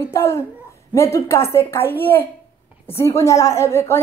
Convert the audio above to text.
Lopital. Men tout ka se kay li ye. Si kounye a la, kounye.